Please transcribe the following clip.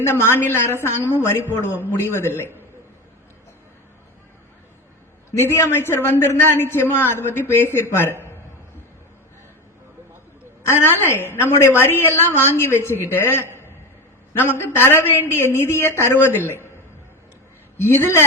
எந்த மாநில அரசாங்கமும் வரி போட முடிவதில்லை. நிதியமைச்சர் வந்திருந்தா நிச்சயமா அதை பத்தி பேசியிருப்பாரு. அதனால நம்முடைய வரியெல்லாம் வாங்கி வச்சுக்கிட்டு நமக்கு தர வேண்டிய நிதியை தருவதில்லை. இதுல.